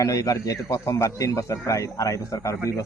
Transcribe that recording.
এবার যেহেতু প্রথমবার 3 বছর, প্রায় 2.5 বছর, কারো 2 বছর।